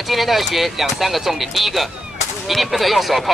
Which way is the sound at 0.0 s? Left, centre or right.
Centre.